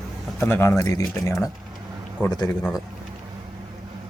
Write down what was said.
പെട്ടെന്ന് കാണുന്ന രീതിയിൽ തന്നെയാണ് കൊടുത്തിരിക്കുന്നത്.